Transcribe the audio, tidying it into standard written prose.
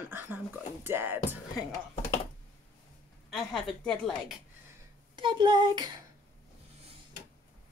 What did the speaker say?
And I'm going dead. Hang on. I have a dead leg. Dead leg.